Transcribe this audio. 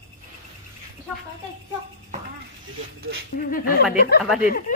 Sok, oke, sok. Apa, Din? Apa, Din?